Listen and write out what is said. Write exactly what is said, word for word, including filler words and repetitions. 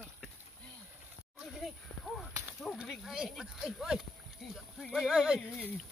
Oi, oi, oi.